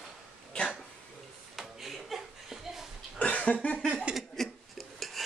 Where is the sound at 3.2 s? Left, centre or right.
Left.